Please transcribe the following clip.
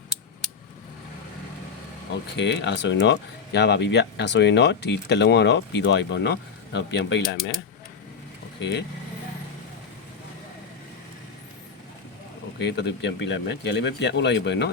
Okay အဲဆိုရင်တော့ရပါပြီဗျ။အဲဆိုရင်တော့ဒီတစ်လုံးကတော့ပြီးသွားပြီပေါ့နော်အဲ့တော့ပြန်ပိတ်လိုက်မယ်။ Okay တူပြန်ပိတ်လိုက်မယ်ဒီကလေးပဲပြန်အုပ်လိုက်ရပဲနော်။